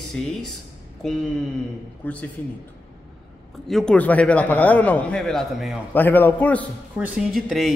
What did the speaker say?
6 com curso infinito. E o curso vai revelar pra galera ou não? Vamos revelar também, ó. Vai revelar o curso? Cursinho de 3.